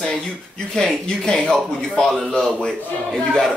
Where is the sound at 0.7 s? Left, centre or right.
Centre.